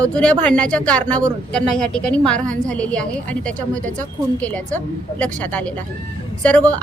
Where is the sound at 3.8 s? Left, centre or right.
Right.